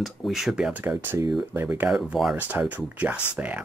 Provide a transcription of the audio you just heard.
We should be able to go to, there we go, VirusTotal just there.